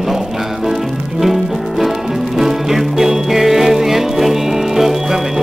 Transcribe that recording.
Long time. You can hear the engine coming.